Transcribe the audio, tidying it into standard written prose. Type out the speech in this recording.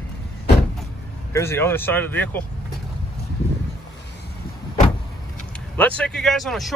Here's the other side of the vehicle. Let's take you guys on a short